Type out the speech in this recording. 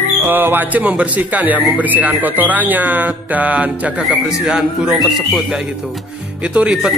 wajib membersihkan ya, membersihkan kotorannya dan jaga kebersihan burung tersebut kayak gitu. Itu ribet.